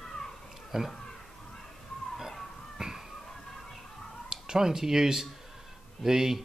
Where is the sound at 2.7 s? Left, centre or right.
Centre.